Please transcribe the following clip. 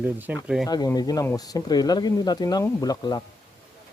Siyempre, saging may ginamos. Siyempre, lalagyan din natin ng bulaklak.